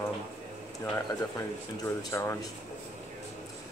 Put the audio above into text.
I definitely enjoy the challenge.